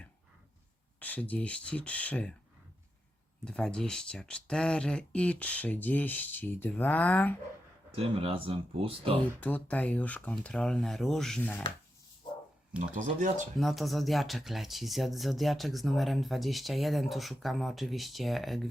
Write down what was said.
33, 24 i 32. Tym razem pusto. I tutaj już kontrolne różne. No to zodiaczek. No to zodiaczek leci. Zodiaczek z numerem 21. Tu szukamy oczywiście.